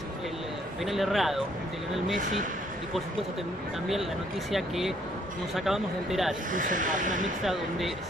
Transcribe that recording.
El penal errado de Lionel Messi y por supuesto también la noticia que nos acabamos de enterar, incluso en la zona mixta donde